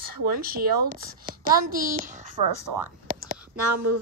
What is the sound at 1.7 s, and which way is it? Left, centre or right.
Speech, right.